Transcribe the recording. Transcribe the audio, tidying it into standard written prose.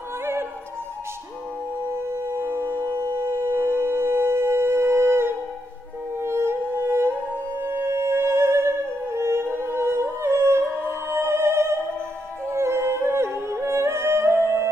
Heiland.